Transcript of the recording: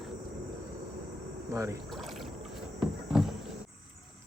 भारी.